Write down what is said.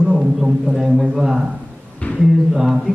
พระองค์ทรงแสดงไว้ว่า เกสาภิ